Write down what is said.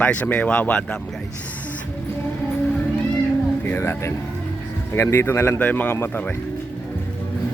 Tayo sa may Wawa Dam, guys. Tingnan natin. Hanggang dito na lang daw yung mga motor eh.